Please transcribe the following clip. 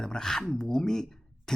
한 몸이.